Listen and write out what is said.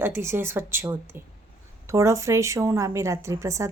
अतिशय स्वच्छ होते. थोडं फ्रेश होऊन आम्ही रात्री प्रसाद.